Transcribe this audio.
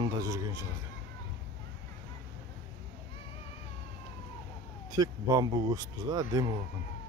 Жүрген шығар. Тек бамбук өсіп тұр да, әдемі болған.